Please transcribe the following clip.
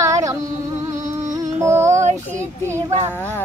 మోషితివా.